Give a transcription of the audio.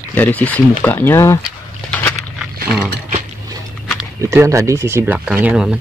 Dari sisi mukanya, nah, itu yang tadi sisi belakangnya teman-teman.